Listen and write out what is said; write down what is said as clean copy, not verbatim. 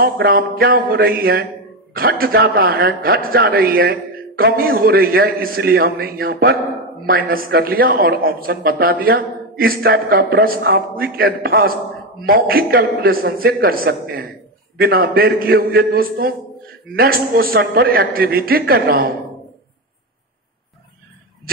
ग्राम क्या हो रही है, घट जाता है, घट जा रही है, कमी हो रही है, इसलिए हमने यहाँ पर माइनस कर लिया और ऑप्शन बता दिया। इस टाइप का प्रश्न आप quick and fast मौखिक कैलकुलेशन से कर सकते हैं। बिना देर किए हुए दोस्तों नेक्स्ट क्वेश्चन पर एक्टिविटी कर रहा हूं।